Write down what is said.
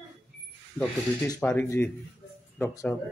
Doctor Pritish Parekh ji, doctor Saheb.